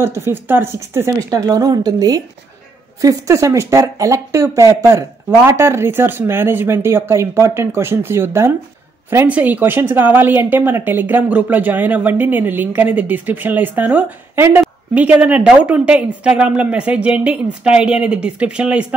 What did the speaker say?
Fifth are sixth సెమిస్టర్లోనూ ఉంటుంది. Fifth semester elective paper water resource management యొక్క important questions చూద్దాం. Friends, ఈ questions కావాలి అంటే మన టెలిగ్రామ్ గ్రూప్లో జాయిన్ అవ్వండి, నేను లింక్ అనేది డిస్క్రిప్షన్లో ఇస్తాను. అండ్ మీకు ఏదైనా డౌట్ ఉంటే ఇన్స్టాగ్రామ్లో మెసేజ్ చేయండి, ఇన్స్టా ఐడి అనేది డిస్క్రిప్షన్లో ఇస్తాను.